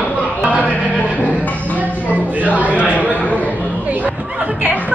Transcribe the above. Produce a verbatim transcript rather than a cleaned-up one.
어떡해.